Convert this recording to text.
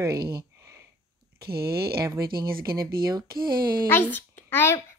Okay, everything is gonna be okay. I.